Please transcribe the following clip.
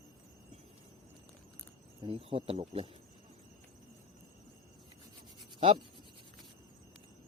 อันนี้โคตรตลกเลย ครับ